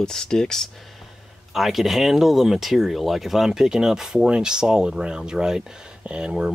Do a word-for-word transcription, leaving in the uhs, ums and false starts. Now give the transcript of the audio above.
Sticks. I could handle the material. Like if I'm picking up four inch solid rounds, right, and we're